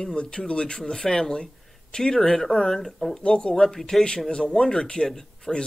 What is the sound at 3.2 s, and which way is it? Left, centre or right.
Speech, centre.